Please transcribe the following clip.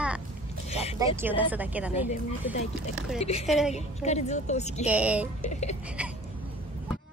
じゃあ、大輝を出すだけだね。そうだよ、あと大輝だけ。これ光だけ。光贈答式。イエーイ。